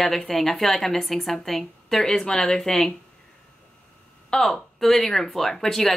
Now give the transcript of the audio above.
Other thing. I feel like I'm missing something. There is one other thing. Oh, the living room floor, which you guys